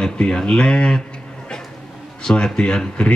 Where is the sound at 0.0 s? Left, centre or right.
Left.